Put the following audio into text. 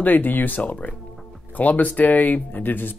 Holiday do you celebrate? Columbus Day, Indigenous